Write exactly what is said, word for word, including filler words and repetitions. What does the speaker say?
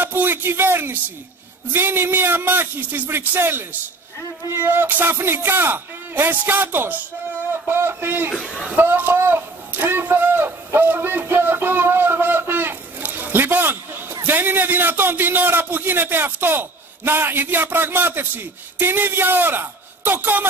Που η κυβέρνηση δίνει μία μάχη στις Βρυξέλλες, ξαφνικά, εσχάτως. Λοιπόν, δεν είναι δυνατόν την ώρα που γίνεται αυτό να η διαπραγμάτευση, την ίδια ώρα το κόμμα